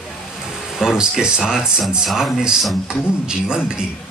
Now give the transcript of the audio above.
और उसके साथ संसार में संपूर्ण जीवन भी।